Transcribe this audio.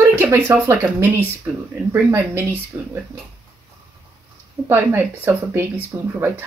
I'm gonna get myself like a mini spoon and bring my mini spoon with me. I'll buy myself a baby spoon for my